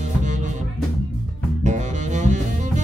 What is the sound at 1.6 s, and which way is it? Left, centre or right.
Music, right.